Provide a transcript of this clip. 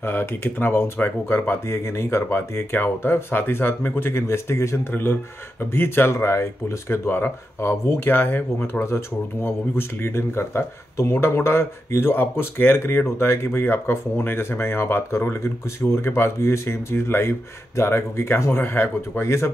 कि कितना bounce back वो कर पाती है कि नहीं कर पाती है, क्या होता है। साथ ही साथ में कुछ एक इन्वेस्टिगेशन थ्रिलर भी चल रहा है एक पुलिस के द्वारा, वो क्या है वो मैं थोड़ा सा छोड़ दूंगा, वो भी कुछ लीड इन करता है। तो मोटा मोटा ये जो आपको स्केयर क्रिएट होता है कि भाई आपका फ़ोन है, जैसे मैं यहाँ बात कर रहा हूँ, लेकिन किसी और के पास भी ये सेम चीज़ लाइव जा रहा है क्योंकि कैमरा हैक हो चुका है, ये सब।